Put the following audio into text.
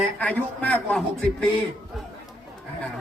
อายุมากกว่า 60 ปี